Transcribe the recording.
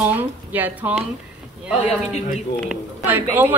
Yeah, tongue. Yeah. Oh yeah, we do these. Like, oh my.